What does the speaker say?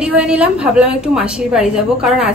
হয়ে নিলাম, ভাবলাম একটু মাসির বাড়ি যাব, কারণ।